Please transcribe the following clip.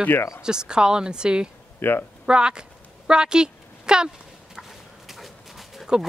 Yeah. Just call him and see. Yeah. Rocky, come. Good